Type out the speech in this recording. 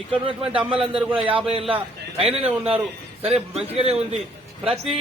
ఇక్కడ ఉన్నటువంటి అమ్మలందరూ కూడా 50 ఏళ్ళ పైననే ఉన్నారు. సరే, మంచిగానే ఉంది. ప్రతి